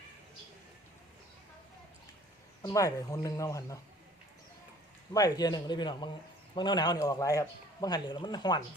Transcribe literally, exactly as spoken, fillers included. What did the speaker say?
มันไหวไปหนหนึ่งเนาะหันเนาะ ไหวไปเทียหนึ่งเลยพี่น้องบางบางหนาวหนาวๆนี่ออกหลายครับบางหันเหลียวแล้วมันห่อน